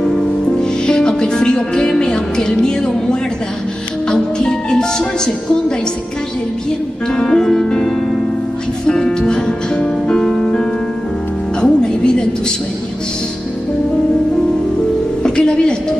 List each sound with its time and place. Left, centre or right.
0.6 s music: centre
7.1 s music: centre
15.2 s music: centre